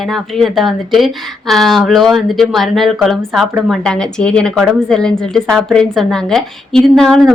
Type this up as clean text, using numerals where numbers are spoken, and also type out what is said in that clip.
ஏன்னா அஃப்ரீன் அத்தா வந்துட்டு அவ்வளோவா வந்துட்டு மறுநாள் குழம்பு சாப்பிட மாட்டாங்க. சரி எனக்கு உடம்பு சரியில்லைன்னு சொல்லிட்டு சாப்பிட்றேன்னு சொன்னாங்க. இருந்தாலும்.